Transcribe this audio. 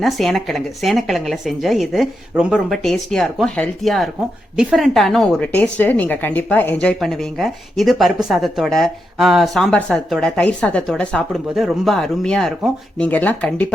சேனக்கிழங்குல செஞ்ச இது ரொம்ப ரொம்ப டேஸ்டியாக இருக்கும், ஹெல்த்தியாக இருக்கும், டிஃப்ரெண்ட்டான ஒரு டேஸ்ட்டு நீங்கள் கண்டிப்பாக என்ஜாய் பண்ணுவீங்க. இது பருப்பு சாதத்தோட, சாம்பார் சாதத்தோட, தயிர் சாதத்தோட சாப்பிடும்போது ரொம்ப அருமையாக இருக்கும். நீங்கள் எல்லாம் கண்டிப்பாக.